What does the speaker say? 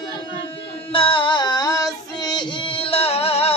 الناس إلى.